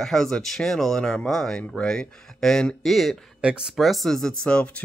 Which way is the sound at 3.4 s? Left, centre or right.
Centre.